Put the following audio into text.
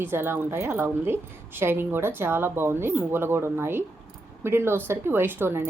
ఎలా ఉంటాయో అలా ఉంది. షైనింగ్ కూడా చాలా బాగుంది. మువ్వలు కూడా ఉన్నాయి. మిడిల్లో వచ్చేసరికి వైట్ స్టోన్.